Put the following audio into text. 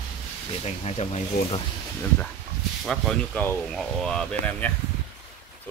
Để thành 220V thôi, đơn giản. Các bác có nhu cầu ủng hộ bên em nhé.